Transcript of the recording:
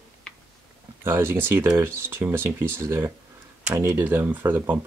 As you can see, there's two missing pieces there. I needed them for the bumper.